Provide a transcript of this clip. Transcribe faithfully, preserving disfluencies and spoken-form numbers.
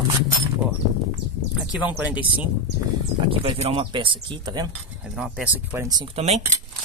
Ó, aqui vai um quarenta e cinco, aqui vai virar uma peça aqui, tá vendo? Vai virar uma peça aqui quarenta e cinco também.